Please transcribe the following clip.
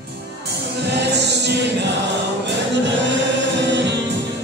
Lecz ci.